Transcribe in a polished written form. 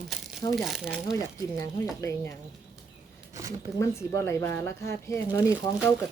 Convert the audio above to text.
เฮาอยากหยังเฮาอยากกินหยังเฮาอยากได้หยัง ถึงมันสิบ่ไหลว่าราคาแพงเนาะนี่ของเก่าก็